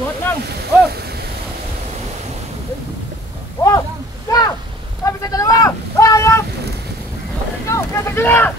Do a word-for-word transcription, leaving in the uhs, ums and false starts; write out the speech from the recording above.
Lang! Oh! Oh! Isa! Sabi sa dalawa! Ayop! Go! Sila!